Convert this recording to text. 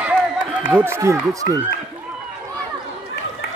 Good skill, good skill.